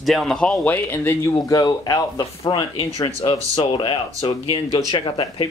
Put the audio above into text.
Down the hallway, and then you will go out the front entrance of Souled Out. So again, go check out that